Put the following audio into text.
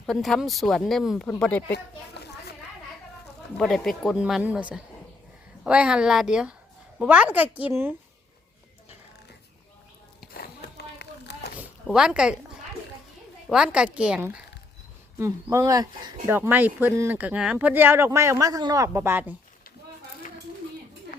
เพิ่นทำสวนเนี่ยเพิ่นบ่ได้ไปกลมันว่าซะ เอาไว้หันลาเดียวเมื่อวานก็กิน เมื่อวานก็แกง เมื่อว่าดอกไม้เพิ่นก็งามเพิ่นเอาดอกไม้ออกมาทางนอกบ่บาดนี่